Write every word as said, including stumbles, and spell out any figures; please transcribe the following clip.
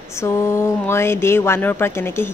চ' মই ডে ওৱানৰ পৰা কেনেকৈ।